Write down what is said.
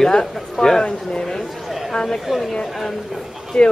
Yeah, that's bioengineering, and they're calling it.